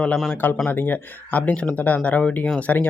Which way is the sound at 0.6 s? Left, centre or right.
Left.